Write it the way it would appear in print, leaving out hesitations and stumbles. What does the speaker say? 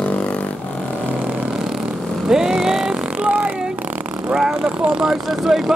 He is flying round the Formosa sweeper.